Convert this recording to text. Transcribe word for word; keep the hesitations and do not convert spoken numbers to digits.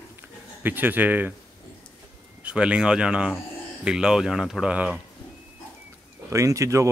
पीछे से स्वेलिंग आ जाना, ढीला हो जाना थोड़ा सा, तो इन चीज़ों को।